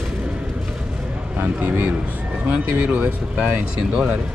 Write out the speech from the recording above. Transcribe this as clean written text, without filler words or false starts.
Antivirus. Es un antivirus de eso, está en $100.